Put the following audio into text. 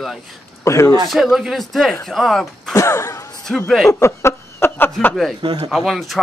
Like, oh shit, look at his dick. Oh, it's too big. It's too big. I want to try.